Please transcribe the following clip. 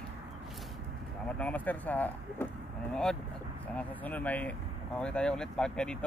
Salamat mga master sa panonood. At sana sa sunod may makahuli tayo ulit balik tayo dito.